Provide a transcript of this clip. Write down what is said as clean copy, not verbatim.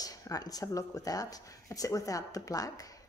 All right, let's have a look without. That's it without the black.